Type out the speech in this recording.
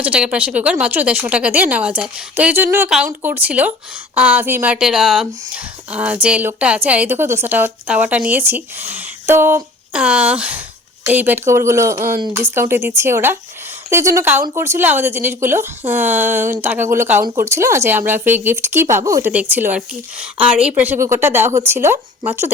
টাকা pressure cooker মাত্র 150 টাকা দিয়ে নেওয়া যায়। তো এই জন্য কাউন্ট করছিল ভিমার্টের যে লোকটা আছে। আর এই দেখো দোসাটা তাওয়াটা নিয়েছি। তো এই বেড কভারগুলো ডিসকাউন্টে দিচ্ছে ওরা, তো এই জন্য কাউন্ট করছিল আমাদের জিনিসগুলো, টাকাগুলো কাউন্ট করছিল যে আমরা ফ্রি গিফট কী পাবো ওটা দেখছিল আর কি। আর এই প্রেশার কুকারটা দেওয়া হচ্ছিল মাত্র।